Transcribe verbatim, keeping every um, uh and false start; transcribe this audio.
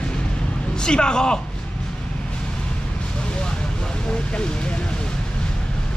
四百块。